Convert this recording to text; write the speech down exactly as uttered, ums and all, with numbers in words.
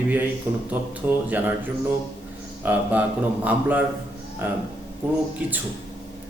PBI কোনো তথ্য জানার জন্য বা কোনো মামলার কোনো কিছু।